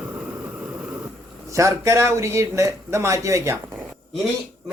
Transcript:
ശർക്കര ഉരുകിയിട്ടുണ്ട്, ഇത് മാറ്റി വയ്ക്കാം. ഇനി